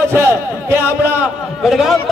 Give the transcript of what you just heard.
છે કે આપણા વડગામ.